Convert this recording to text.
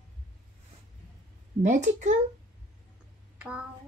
Magical? Ball.